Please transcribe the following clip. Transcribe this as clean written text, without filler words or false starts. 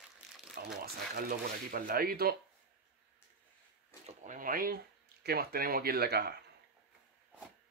Vamos a sacarlo por aquí para el ladito. Lo ponemos ahí. ¿Qué más tenemos aquí en la caja?